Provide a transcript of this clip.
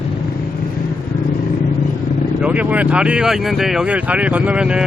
여기 보면 다리가 있는데 여기를 다리를 건너면은.